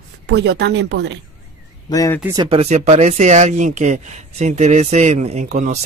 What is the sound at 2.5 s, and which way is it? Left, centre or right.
Speech, right.